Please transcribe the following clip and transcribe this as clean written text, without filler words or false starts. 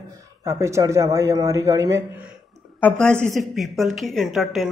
यहाँ पे चढ़ जा भाई हमारी गाड़ी में। अब गाइस इसे पीपल की एंटरटेनमेंट।